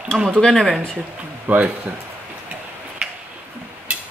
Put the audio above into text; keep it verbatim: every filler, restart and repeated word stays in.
Amo, tu che ne pensi? Può essere.